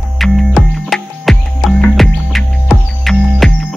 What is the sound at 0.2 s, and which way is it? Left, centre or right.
Music, centre.